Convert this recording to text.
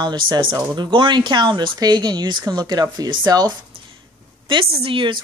Calendar says so. The Gregorian calendar is pagan. You can look it up for yourself. This is the year.